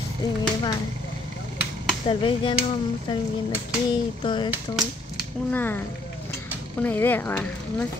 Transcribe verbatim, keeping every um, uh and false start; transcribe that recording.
Y me va, tal vez ya no vamos a estar viviendo aquí y todo esto. Una, una idea, va, no sé.